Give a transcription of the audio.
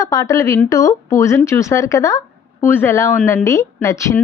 పాటలు వింటూ పూజను చూశారు కదా, పూజ ఎలా ఉందండి? నచ్చిందా?